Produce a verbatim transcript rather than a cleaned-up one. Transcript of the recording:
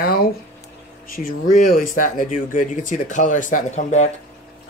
Now, she's really starting to do good. You can see the color starting to come back.